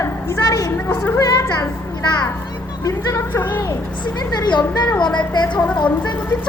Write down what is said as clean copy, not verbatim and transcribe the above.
이 자리에 있는 것을 후회하지 않습니다. 민주노총이 시민들이 연대를 원할 때 저는 언제고 뛰쳐.